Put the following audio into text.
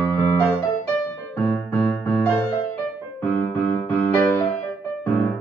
(no speech)